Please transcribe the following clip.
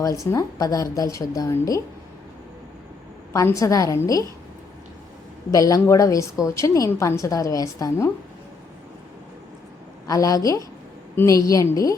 కావాల్సిన పదార్థాలు చూద్దామండి. పంచదార అండి, బెల్లం కూడా వేసుకోవచ్చు, నేను పంచదార వేస్తాను. అలాగే నెయ్యి అండి.